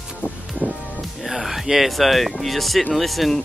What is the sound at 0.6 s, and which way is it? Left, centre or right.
Music, right.